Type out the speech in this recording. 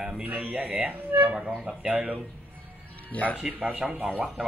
Mini giá rẻ cho bà con tập chơi luôn. Dạ. Bao ship bao sống toàn quốc cho.